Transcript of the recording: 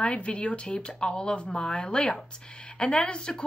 I videotaped all of my layouts. And that is the cool